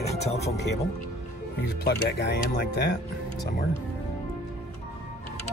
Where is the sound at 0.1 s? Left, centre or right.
Centre.